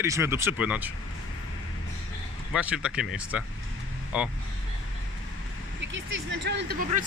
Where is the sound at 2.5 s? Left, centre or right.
Centre.